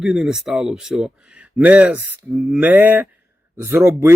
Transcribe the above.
Людини не стало, все. Не зробив.